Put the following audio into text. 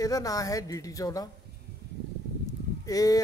ایہدا نام ہے DT 14۔ ایہہ۔